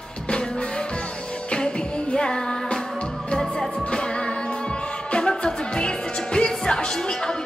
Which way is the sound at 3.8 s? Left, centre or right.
Left.